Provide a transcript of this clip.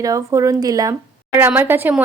ফোড়ন দিলাম। আর আমার কাছে।